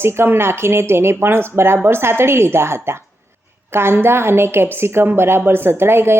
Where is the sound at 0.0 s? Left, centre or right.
Right.